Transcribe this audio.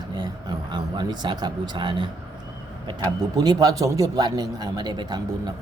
เนี่ยเอาวันวิสาขบูชานะ ไปทำบุญพรุ่งนี้พรสงฆ์หยุดวันหนึ่งไม่ได้ไปทำบุญหรอก